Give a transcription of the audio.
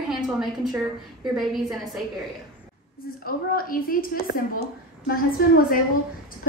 Hands while making sure your baby is in a safe area. This is overall easy to assemble. My husband was able to put